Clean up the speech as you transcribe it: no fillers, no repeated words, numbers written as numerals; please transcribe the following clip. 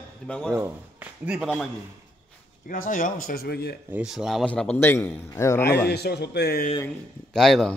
Timbang ora. Yo. Endi pertama iki? Iki rasa ya wis suwe iki. Iki selawas ora penting. Ayo rono, Bang. Ayo esuk syuting. Kae to.